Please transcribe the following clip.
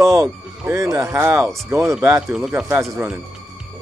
Dog in the house. Go in the bathroom. Look how fast it's running.